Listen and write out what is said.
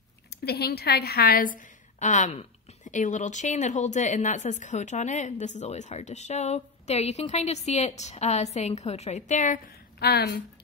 The hang tag has a little chain that holds it, and that says Coach on it. This is always hard to show. There, you can kind of see it saying Coach right there.